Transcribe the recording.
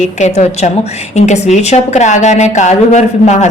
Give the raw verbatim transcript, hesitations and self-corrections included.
అయితే వచ్చాము. ఇంకా స్వీట్ షాప్కి రాగానే కాజు బర్ఫీ మా.